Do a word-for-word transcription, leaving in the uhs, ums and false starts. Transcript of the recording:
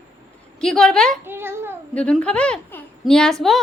কি করবে? দুধুন খাবে? নিয়ে আসবো।